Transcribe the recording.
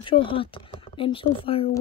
So hot. I'm so far away.